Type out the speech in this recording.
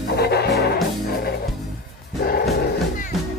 (no speech)